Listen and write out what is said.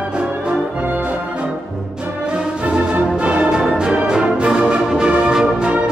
(no speech)